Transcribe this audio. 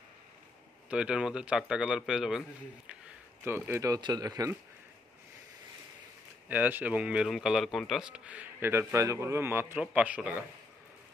তো এটার মধ্যে চারটা কালার পেয়ে যাবেন। তো এটা হচ্ছে দেখেন অ্যাশ এবং maroon colour contrast, এটার প্রাইস পড়বে মাত্র 500 টাকা।